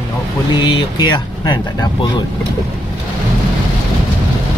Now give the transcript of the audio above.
Hopefully okey lah kan, tak ada apa kot.